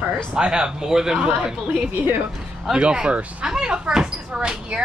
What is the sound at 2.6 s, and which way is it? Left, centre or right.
A man's voice, centre.